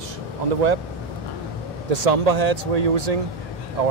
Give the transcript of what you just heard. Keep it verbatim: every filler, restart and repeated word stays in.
On the web. The Samba heads we're using.